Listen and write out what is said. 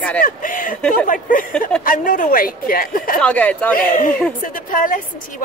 Got it. I'm not awake yet. It's all good. It's all good. So the pearlescent.